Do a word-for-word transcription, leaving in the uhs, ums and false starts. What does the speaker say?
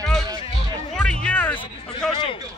Coach. In forty years of coaching.